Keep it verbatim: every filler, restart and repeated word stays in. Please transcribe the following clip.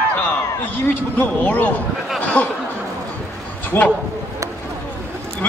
자, 입이 존나 멀어. 좋아.